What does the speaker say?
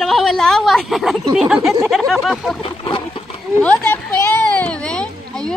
Bajo el agua, la quería meter abajo. No se puede, ¿ve?